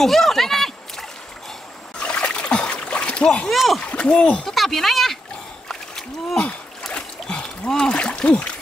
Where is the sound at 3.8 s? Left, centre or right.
Left.